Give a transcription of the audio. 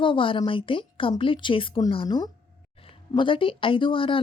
వారం అయితే కంప్లీట్ చేసుకున్నాను. మొదటి 5 వారాలు.